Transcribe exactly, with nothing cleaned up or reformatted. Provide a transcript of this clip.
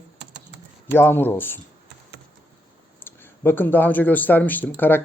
Yağmur olsun. Bakın, daha önce göstermiştim. Karakter